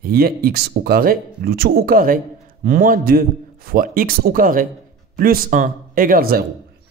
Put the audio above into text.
هي x au carré le tout au carré moins 2 fois x au carré plus 1 égale 0.